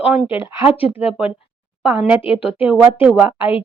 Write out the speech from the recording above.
Wanted हा चित्रपट पाहण्यात येतो तेव्हा तेव्हा आई.